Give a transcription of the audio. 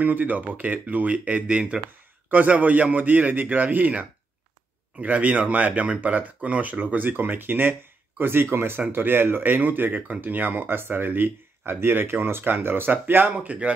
Minuti dopo che lui è dentro. Cosa vogliamo dire di Gravina? Gravina ormai abbiamo imparato a conoscerlo, così come Chinè, così come Santoriello. È inutile che continuiamo a stare lì a dire che è uno scandalo. Sappiamo che